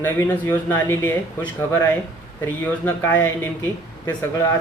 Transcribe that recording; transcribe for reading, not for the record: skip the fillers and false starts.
नवीनच योजना आलेली आहे, खुश खबर आहे. तर ही योजना काय आहे नेमकी ते सगळं आज.